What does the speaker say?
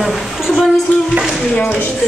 To chyba nic nie zmieniałeś.